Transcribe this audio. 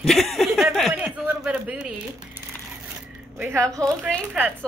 Everyone needs a little bit of booty. We have whole grain pretzels.